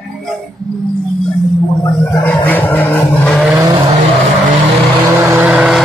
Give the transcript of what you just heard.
(no speech)